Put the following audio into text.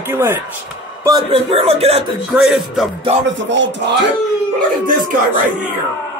Lynch. But if we're looking at the greatest of dumbest of all time, we're looking at this guy right here.